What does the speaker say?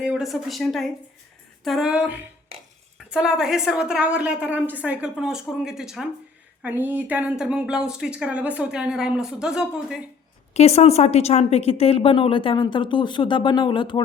एवढं सफिशियंट आहे. तर चला, आता हे सर्व तर आवरलं. आता रामची सायकल पण वॉश करून घेते छान आणि त्यानंतर मग ब्लाऊज स्टिच करायला बसवते आणि रामलासुद्धा झोपवते. केसांसाठी छानपैकी तेल बनवलं, त्यानंतर तूपसुद्धा बनवलं थोडं.